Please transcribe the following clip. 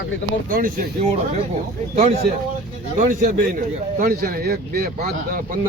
તમારું 300 કિવડો ભેગો 300 300 બે ને 300 ને 1 2 5 10 15.